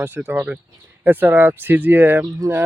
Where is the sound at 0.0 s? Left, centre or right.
Right.